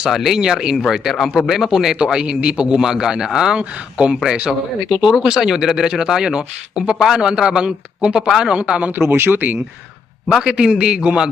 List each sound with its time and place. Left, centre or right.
0.0 s a man's voice: centre
8.9 s speech: right
10.3 s a man's voice: centre